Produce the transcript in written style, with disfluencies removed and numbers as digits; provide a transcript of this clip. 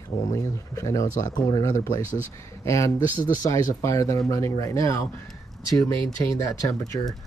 Only, I know it's a lot colder in other places. And this is the size of fire that I'm running right now to maintain that temperature.